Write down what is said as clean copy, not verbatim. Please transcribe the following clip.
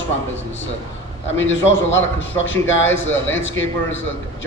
Restaurant business. I mean, there's also a lot of construction guys, landscapers,